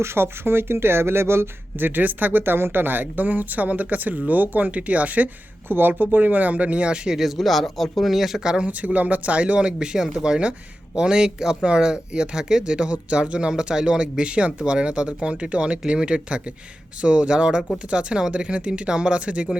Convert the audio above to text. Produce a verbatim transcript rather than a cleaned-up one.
সবসময় কিন্তু অ্যাভেলেবল যে ড্রেস থাকবে তেমনটা না, একদমই হচ্ছে আমাদের কাছে লো কোয়ান্টিটি আসে, খুব অল্প পরিমাণে আমরা নিয়ে আসি এই ড্রেসগুলো। আর অল্প নিয়ে আসার কারণ হচ্ছে এগুলো আমরা চাইলেও অনেক বেশি আনতে পারি না, অনেক আপনার ইয়ে থাকে যেটা হচ্ছে যার জন্য আমরা চাইলেও অনেক বেশি আনতে পারি না, তাদের কোয়ান্টিটি অনেক লিমিটেড থাকে। সো যারা অর্ডার করতে চাচ্ছেন আমাদের এখানে তিনটি নাম্বার আছে, যে কোনো।